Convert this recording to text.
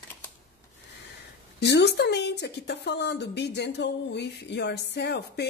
Justamente, aqui tá falando, be gentle with yourself, pay.